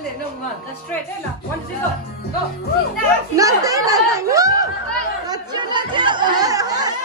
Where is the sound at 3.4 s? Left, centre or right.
Centre.